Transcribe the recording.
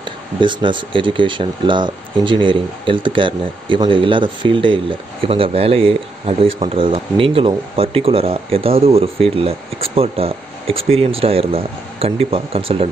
Business, education, law, engineering, health கேர்னு இவங்க இல்லாத ஃபீல்டே இல்லை. இவங்க வேலையே அட்வைஸ் பண்ணுறது தான். நீங்களும் பர்டிகுலராக ஏதாவது ஒரு ஃபீல்டில் எக்ஸ்பர்ட்டாக, எக்ஸ்பீரியன்ஸ்டாக இருந்தால் கண்டிப்பாக கன்சல்டன்ட்.